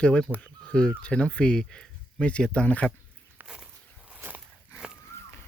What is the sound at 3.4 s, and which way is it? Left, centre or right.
Walk, centre.